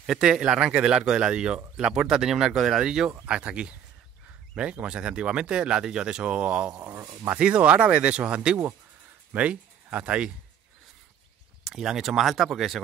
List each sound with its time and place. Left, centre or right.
0.0 s speech: centre
3.3 s speech: right
6.8 s speech: right
7.1 s speech: right
11.6 s speech: centre